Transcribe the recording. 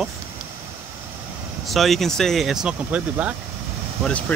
Off. So you can see it's not completely black, but it's pretty.